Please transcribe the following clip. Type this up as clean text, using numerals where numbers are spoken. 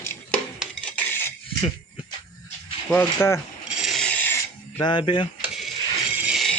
Huwag ka. Grabe oh.